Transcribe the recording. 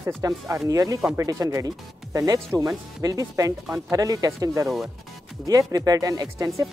Systems are nearly competition ready. The next 2 months will be spent on thoroughly testing the rover. We have prepared an extensive